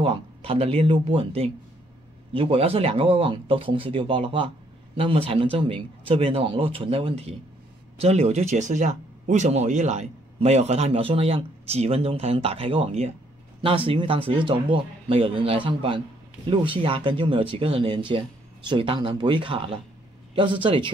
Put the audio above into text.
网它的链路不稳定。如果要是两个外网都同时丢包的话，那么才能证明这边的网络存在问题。这里我就解释一下，为什么我一来没有和他描述那样几分钟才能打开一个网页。那是因为当时是周末，没有人来上班，路由器压根就没有几个人连接，所以当然不会卡了。要是这里全